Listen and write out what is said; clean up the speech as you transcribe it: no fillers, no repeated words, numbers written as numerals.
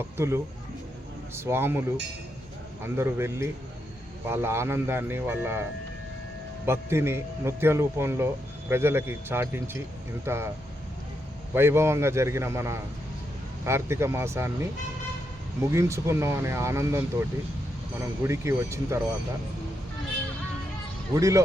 భక్తులు, స్వాములు అందరూ వెళ్ళి వాళ్ళ ఆనందాన్ని, వాళ్ళ భక్తిని నృత్య రూపంలో ప్రజలకి చాటించి ఇంత వైభవంగా జరిగిన మన కార్తీక మాసాన్ని ముగించుకున్నాం అనే ఆనందంతో మనం గుడికి వచ్చిన తర్వాత గుడిలో.